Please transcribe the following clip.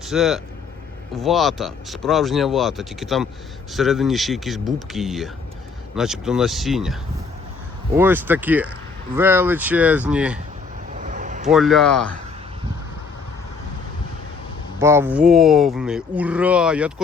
Це вата, справжня вата, тільки там всередині ще якісь бубки є, начебто насіння. Ось такі величезні поля бавовни. Ура! Я тако